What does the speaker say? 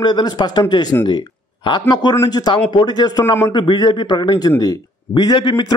లేదని స్పష్టం చేసింది. ఆత్మకూరు నుంచి తాము పోటీ చేస్తున్నామంటూ బీజేపీ ప్రకటించింది. బీజేపీ మిత్రుడు.